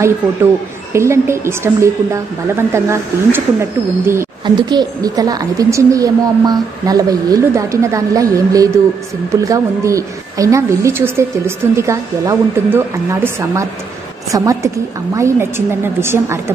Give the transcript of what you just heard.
Photo. పెళ్ళంటే ఇష్టం లేకుండా బలవంతంగా తీయించుకున్నట్టు ఉంది. అందుకే నీకలా అనిపించింది ఏమో అమ్మా. 40 ఏళ్ళు దాటిన దానిలా ఏం లేదు, సింపుల్గా ఉంది. అయినా వెళ్ళి చూస్తే తెలుస్తుందిగా ఎలా ఉంటుందో అన్నాడు సమర్థ్. సమర్థ్కి అమ్మాయి నచ్చిందన్న విషయం అర్థం.